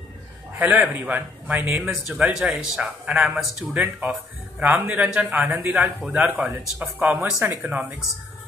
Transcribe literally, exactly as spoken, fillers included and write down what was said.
Hello everyone, my name is Jugal Jayesh Shah and I am a student of Ram Niranjan Anandilal Podar College of Commerce and Economics.